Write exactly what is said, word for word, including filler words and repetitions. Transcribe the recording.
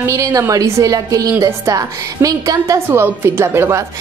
Miren a Marisela, qué linda está. Me encanta su outfit, la verdad.